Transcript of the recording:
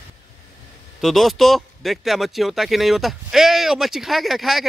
तो दोस्तों देखते हैं मच्छी होता कि नहीं होता। ए मच्छी खाया गया, खाया गया।